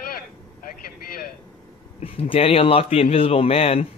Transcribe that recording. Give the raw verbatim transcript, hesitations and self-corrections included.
I can be a... Danny unlocked the Invisible Man.